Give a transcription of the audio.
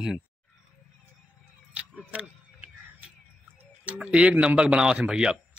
एक नंबर बनावत हैं भैया।